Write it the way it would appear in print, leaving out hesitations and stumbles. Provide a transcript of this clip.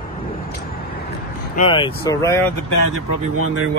All right, so right out of the bat, you're probably wondering